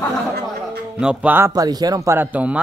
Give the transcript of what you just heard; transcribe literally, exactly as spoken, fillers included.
No, papa, dijeron para tomar.